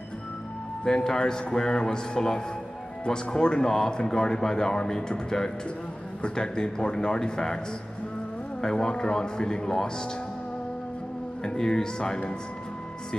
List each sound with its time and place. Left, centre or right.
0.8 s speech: centre
8.5 s speech: centre
11.4 s speech: centre